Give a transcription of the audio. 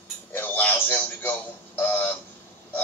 It allows him to go.